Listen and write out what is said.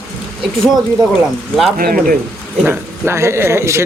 একটু সহযোগিতা করলাম, লাভ না না।